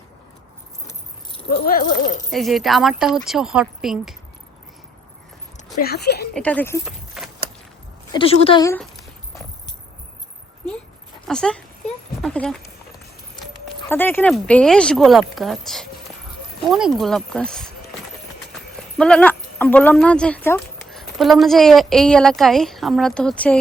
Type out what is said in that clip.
Wait, wait, wait, wait. এই যে এটা আমারটা হচ্ছে hot pink. Wait, have you এটা দেখি, এটা শুকো তাহির আছে? ওকে যাও। তাদের এখানে বেশ গোলাপ গাছ, অনেক গোলাপ গাছ। বললাম না যে যাও, বললাম না যে এই এলাকায় আমরা তো হচ্ছে।